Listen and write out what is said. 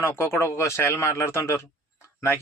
ఒక్కొక్కడు ఒక్కొక్క స్టైల్ మాట్లాడుతుంటారు. నాకు.